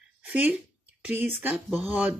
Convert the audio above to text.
फिर ट्रीज का बहुत।